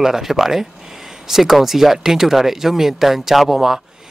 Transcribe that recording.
လာတာဖြစ်ပါတယ်။စစ်ကောင်စီကထိန်းချုပ်ထားတဲ့ရုပ်မြင်သံကြားပေါ်မှာ